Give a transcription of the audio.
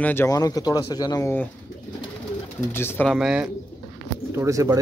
जवानों को थोड़ा सा जो है ना वो जिस तरह मैं थोड़े से बड़े।